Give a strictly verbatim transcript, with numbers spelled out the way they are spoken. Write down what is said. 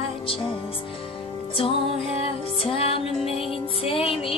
Chest. I don't have time to maintain.